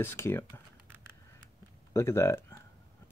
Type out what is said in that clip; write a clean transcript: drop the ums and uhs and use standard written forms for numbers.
It's cute. Look at that.